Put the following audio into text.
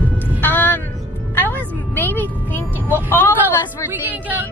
I was maybe thinking, well, all of us were thinking.